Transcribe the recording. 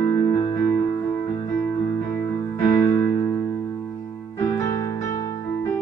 (no speech)